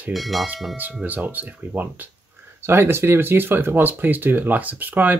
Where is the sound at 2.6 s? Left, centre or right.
Right.